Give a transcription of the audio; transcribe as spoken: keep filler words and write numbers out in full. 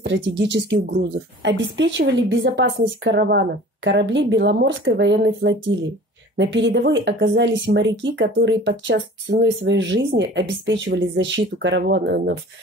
Стратегических грузов. Обеспечивали безопасность караванов корабли Беломорской военной флотилии. На передовой оказались моряки, которые подчас ценой своей жизни обеспечивали защиту караванов.